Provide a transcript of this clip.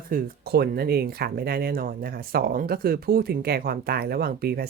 คือคนนั่นเองขาดไม่ได้แน่นอนนะคะ2ก็คือผู้ถึงแก่ความตายระหว่างปีภา